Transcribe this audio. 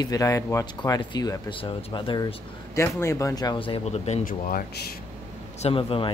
It, I had watched quite a few episodes, but there's definitely a bunch I was able to binge watch. Some of them I